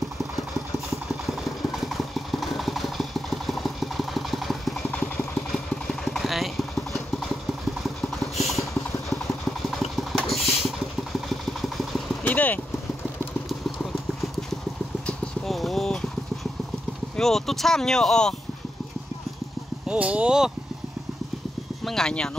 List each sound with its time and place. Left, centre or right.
0.4 s vehicle: centre
8.4 s vehicle: centre
12.2 s clip-clop: left
15.4 s a sound: centre
17.2 s speech: centre
19.9 s speech: centre
21.8 s speech: centre